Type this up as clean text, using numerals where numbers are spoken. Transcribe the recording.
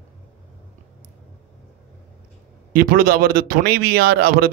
இப்பொழுது அவரது துணைவியார் அவரது